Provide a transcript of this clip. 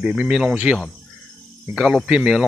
ميلونجيهم galoper mélange.